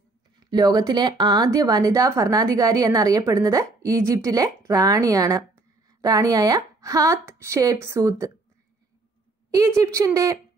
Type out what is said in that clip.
ലോകത്തിലെ ആദ്യ വനിതാ ഭരണാധികാരി എന്നറിയപ്പെടുന്നത് ഈജിപ്തിലെ റാണിയാണ്. റാണിയായ ഹാത്ത് ഷേപ്പ് സൂത്ത്. ഈജിപ്ഷ്യന്റെ